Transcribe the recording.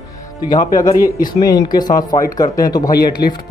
तो यहाँ पे अगर ये इसमें इनके साथ फाइट करते हैं तो भाई एटलीस्ट।